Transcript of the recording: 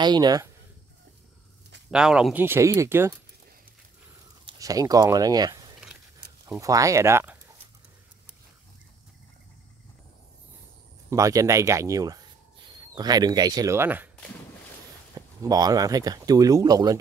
Đây nè. Đau lòng chiến sĩ thiệt chứ. Sảy con rồi đó nha. Không phái rồi đó. Bò trên đây gài nhiều nè. Có hai đường gậy xe lửa nè. Bò các bạn thấy kìa, chui lú lù lên.